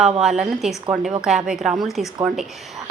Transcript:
ఆవాలను తీసుకోండి. ఒక 50 గ్రాములు తీసుకోండి.